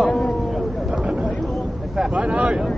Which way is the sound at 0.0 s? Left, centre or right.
Centre.